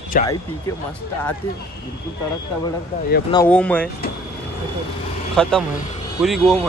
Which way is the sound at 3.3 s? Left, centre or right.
Centre.